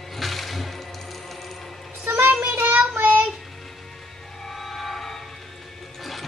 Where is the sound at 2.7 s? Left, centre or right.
Right.